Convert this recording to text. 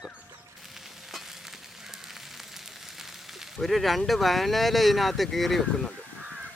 ഒരു 2 വയനയില ഇതിനകത്ത് കീറി വെക്കുന്നുണ്ട്.